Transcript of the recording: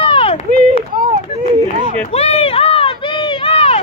We are. We are. We are.